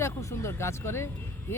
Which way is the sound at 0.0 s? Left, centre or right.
Left.